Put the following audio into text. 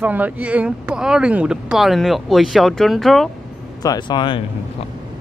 放了11805的806微笑专车，在3平方。